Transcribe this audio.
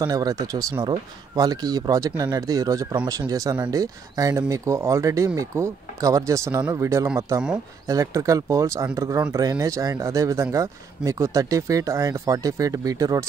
ఎవరైతే చూస్తున్నారో వాళ్ళకి ఈ ప్రాజెక్ట్ అనేది ఈరోజు ప్రమోషన్ చేశానండి. అండ్ మీకు ఆల్రెడీ మీకు కవర్ చేస్తున్నాను వీడియోలో మొత్తము electrical poles, underground drainage and అదేవిధంగా మీకు 30 feet and 40 feet BT roads.